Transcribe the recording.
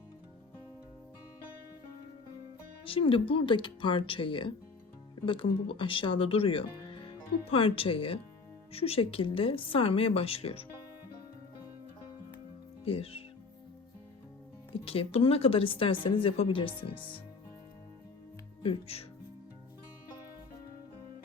Şimdi buradaki parçayı, bakın bu aşağıda duruyor. Bu parçayı şu şekilde sarmaya başlıyorum. 1, 2, bunu ne kadar isterseniz yapabilirsiniz. 3.